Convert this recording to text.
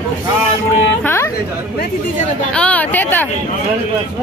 हँ? अँ, त्यता।